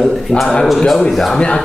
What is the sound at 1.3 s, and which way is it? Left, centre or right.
Speech, centre.